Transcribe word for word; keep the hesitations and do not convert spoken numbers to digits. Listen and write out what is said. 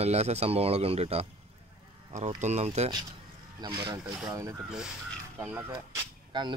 എല്ലാ സംഭവങ്ങളൊക്കെ ഉണ്ട് കേട്ടോ. അറുപത്തൊന്നാമത്തെ നമ്പറാണ് കേട്ടോ ഈ പ്രാവിനെ ഇട്ടിട്ട്. കണ്ണൊക്കെ കണ്ണ്.